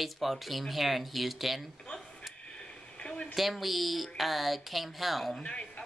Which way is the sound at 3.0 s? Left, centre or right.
Left.